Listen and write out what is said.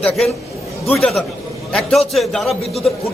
দেখেন, দুইটা দাবি। একটা হচ্ছে যারা বিদ্যুতের খুঁটি।